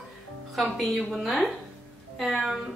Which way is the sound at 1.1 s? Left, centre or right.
Centre.